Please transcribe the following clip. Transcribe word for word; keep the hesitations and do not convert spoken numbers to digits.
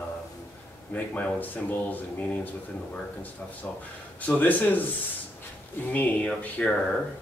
Make my own symbols and meanings within the work and stuff. So, so this is me up here.